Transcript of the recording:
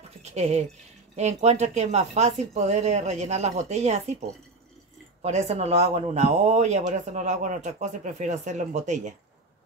Porque encuentro que es más fácil poder rellenar las botellas así, pues. Por eso no lo hago en una olla, por eso no lo hago en otra cosa y prefiero hacerlo en botella.